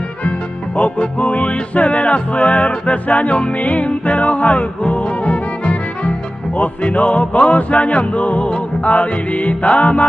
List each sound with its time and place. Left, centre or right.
0.7 s music: left